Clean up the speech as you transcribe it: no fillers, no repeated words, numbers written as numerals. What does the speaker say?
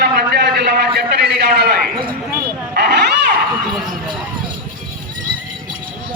నంద్యాల జిల్లా వారి జత రెడీగా ఉండాలి. ఆహా!